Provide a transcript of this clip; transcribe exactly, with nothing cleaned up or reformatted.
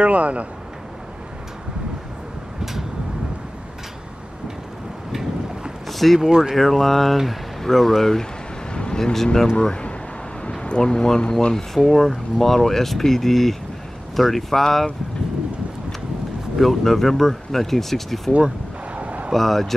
Carolina. Seaboard Airline Railroad, engine number one one one four, model S P D thirty-five, built November nineteen sixty-four by